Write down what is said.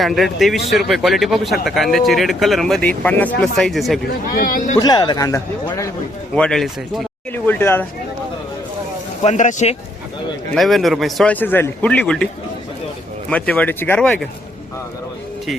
100, 2300 रुपये. क्वालिटी बघू शकता कांद्याची, रेड कलर मध्ये 50+ साईज आहे सगळी. कुठला दादा कांदा? वडाळीचा आहे. ठीक. गेली गोल्टी दादा? 1599 रुपये, 1600 झाली. कुठली गोल्टी? मत्तेवाडीची. गारवा आहे का? ठीक.